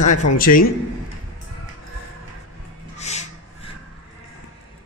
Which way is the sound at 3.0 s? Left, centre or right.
Centre.